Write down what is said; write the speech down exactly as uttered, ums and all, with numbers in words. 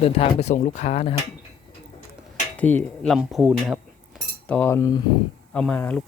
เดินทางไปส่งลูกค้านะครับ ที่ลำพูนนะครับ ตอนเอามาลูก